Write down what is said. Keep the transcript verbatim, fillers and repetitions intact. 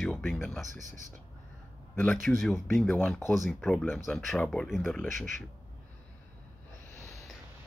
You of being the narcissist. They'll accuse you of being the one causing problems and trouble in the relationship.